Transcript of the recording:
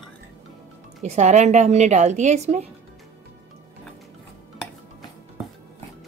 ये सारा अंडा हमने डाल दिया इसमें।